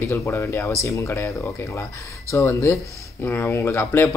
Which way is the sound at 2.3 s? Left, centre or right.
Left.